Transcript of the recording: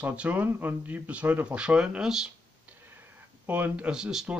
Und die bis heute verschollen ist. Und es ist durch